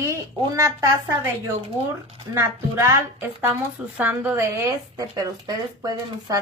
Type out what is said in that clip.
Y una taza de yogur natural. Estamos usando de este, pero ustedes pueden usar